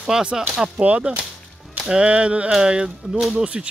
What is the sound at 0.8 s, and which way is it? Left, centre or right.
Speech, right.